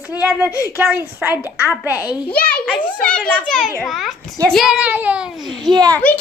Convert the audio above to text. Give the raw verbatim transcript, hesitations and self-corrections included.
And then Gary's friend Abby. Yeah, you I just saw the last video. That. Yes. Yeah, yeah. Yeah. We